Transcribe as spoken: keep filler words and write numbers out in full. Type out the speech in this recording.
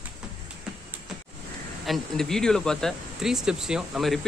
And இந்த வீடியோவில் பார்த்த த்ரீ ஸ்டெப்ஸையும் நம்ம ரிப்பீட்.